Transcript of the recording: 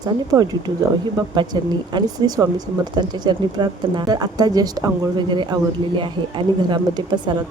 आणि पॉझिटिव्ह जावो ही बाप्पाचरणी आणि श्री स्वामी समर्थांच्या चरणी प्रार्थना. तर आता जस्ट आंघोळ वगैरे आवरलेली आहे आणि घरामध्ये पसारा.